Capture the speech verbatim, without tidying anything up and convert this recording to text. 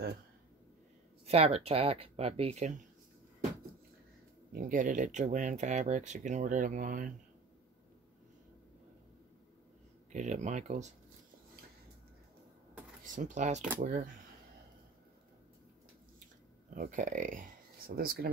Fabri-Tac by Beacon. You can get it at Joann Fabrics. You can order it online. Get it at Michael's. Some plasticware. Okay, so this is gonna